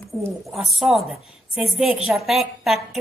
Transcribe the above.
A soda. Vocês veem que já tá.